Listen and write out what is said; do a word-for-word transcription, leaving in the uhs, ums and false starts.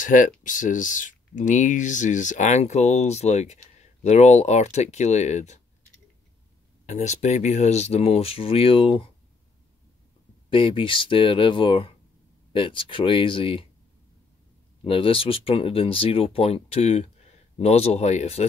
Hips, his knees, his ankles, like they're all articulated. And this baby has the most real baby stare ever. It's crazy. Now this was printed in zero point two nozzle height. If this